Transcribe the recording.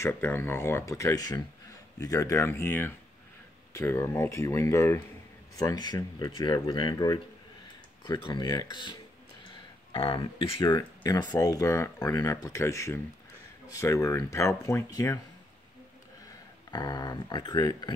Shut down the whole application. You go down here to the MultiWindow function that you have with Android. Click on the X. If you're in a folder or in an application, say we're in PowerPoint here, I create a